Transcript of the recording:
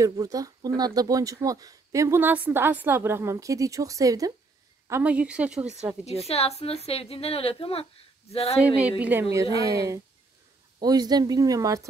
Burada. Bunun adı da Boncuk mu? Ben bunu aslında asla bırakmam. Kediyi çok sevdim. Ama Yüksel çok israf ediyor. Yüksel aslında sevdiğinden öyle yapıyor ama zarar Sevmeyi bilemiyor. He. O yüzden bilmiyorum artık.